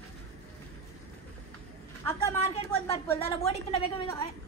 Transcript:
ಅಕ್ಕ ಮಾರ್ಕೆಟ್ ಹೋದ್ ಬರ್ಪೋಲ್ ದಾಲ ಬೋಡಿತ್ತಿನ ಬೇಕು.